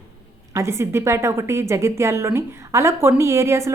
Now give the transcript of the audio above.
అది సిద్దిపేట ఒకటి, జగిత్యాలలోని అలా కొన్ని ఏరియాస్లో.